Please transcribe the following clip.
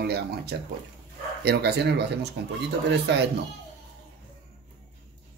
Le vamos a echar pollo. En ocasiones lo hacemos con pollito, pero esta vez no.